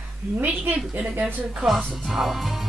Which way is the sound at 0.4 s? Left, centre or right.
Right.